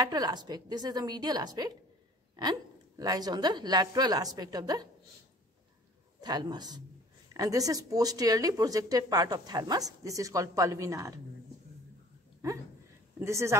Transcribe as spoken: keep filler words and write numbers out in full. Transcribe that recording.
Lateral aspect. This is the medial aspect and lies on the lateral aspect of the thalamus. And this is posteriorly projected part of thalamus. This is called pulvinar. Huh? This is